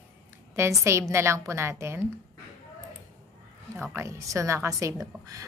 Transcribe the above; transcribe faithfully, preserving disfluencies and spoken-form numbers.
Then, save na lang po natin. Okay. So, naka-save na po.